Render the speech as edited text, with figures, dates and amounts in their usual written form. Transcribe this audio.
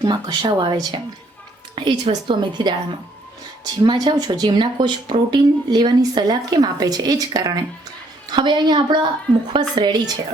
માં કશાવ આવે છે. એ જ વસ્તુ મેથી દાણામાં. જીમમાં જાઓ છો, જીમના કોચ પ્રોટીન લેવાની સલાહ કેમ આપે છે? એ જ કારણે. હવે અહીંયા આપણા મુખવાસ રેડી છે.